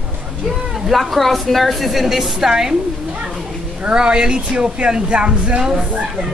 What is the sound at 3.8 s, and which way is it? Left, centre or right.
Speech, right.